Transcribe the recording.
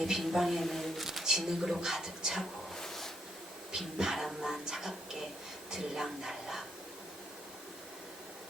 빈 방에는 진흙으로 가득 차고 빈 바람만 차갑게 들락날락.